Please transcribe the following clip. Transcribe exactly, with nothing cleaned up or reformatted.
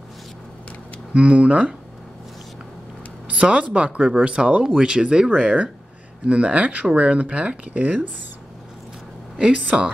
Muna, Sawsbuck Reverse Holo, which is a rare, and then the actual rare in the pack is a Sock.